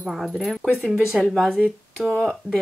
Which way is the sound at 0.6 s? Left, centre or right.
Right.